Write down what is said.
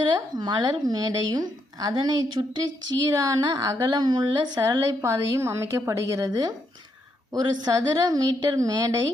மலர் மேடையும் அதனை சுற்றி சீரான அகலமுள்ள சரளை பாதையும் அமைக்கப்படுகிறது. ஒரு சதுர மீட்டர் மேடை.